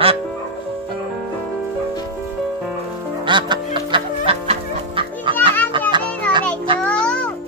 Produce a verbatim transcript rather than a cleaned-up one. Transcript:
Đi ra ăn nhà đi rồi này chú.